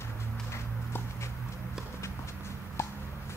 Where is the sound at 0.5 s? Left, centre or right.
Left.